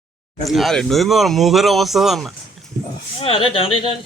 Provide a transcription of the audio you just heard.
আরে নই মামার মুখের অবস্থা না। আরে ডাঁড়ি।